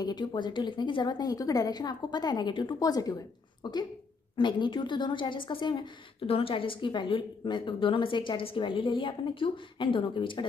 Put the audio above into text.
Negative positive लिखने की जरूरत नहीं है क्योंकि डायरेक्शन आपको पता है negative to positive है। ओके, मैग्नीट्यूड तो दोनों चार्जेस का सेम है, तो दोनों चार्जेस की वैल्यू, दोनों में से एक चार्जेस की वैल्यू ले लिया आपने क्यू, एंड दोनों के बीच का।